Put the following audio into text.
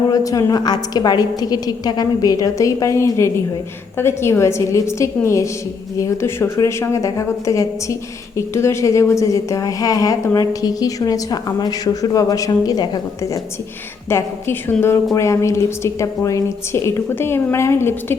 তাড়াহুড়োর জন্য আজকে বাড়ির থেকে ঠিকঠাক আমি বেরোতেই পারিনি রেডি হয়ে। তাতে কী হয়েছে, লিপস্টিক নিয়ে এসেছি। যেহেতু শ্বশুরের সঙ্গে দেখা করতে যাচ্ছি, একটু তো সেজে গুজে যেতে হয়। হ্যাঁ হ্যাঁ, তোমরা ঠিকই শুনেছ, আমার শ্বশুর বাবার সঙ্গে দেখা করতে যাচ্ছি। দেখো কি সুন্দর করে আমি লিপস্টিকটা পরে নিচ্ছি। এটুকুতেই আমি লিপস্টিক।